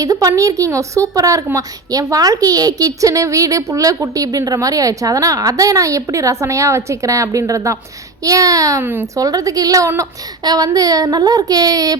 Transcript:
இது பண்ணியிருக்கீங்க, சூப்பராக இருக்குமா. என் வாழ்க்கையே கிச்சனு, வீடு, புள்ள குட்டி அப்படின்ற மாதிரி ஆயிடுச்சு. அதனால் அதை நான் எப்படி ரசனையாக வச்சுக்கிறேன் அப்படின்றது தான். ஏன் சொல்கிறதுக்கு இல்லை ஒன்றும் வந்து நல்லா இருக்கே.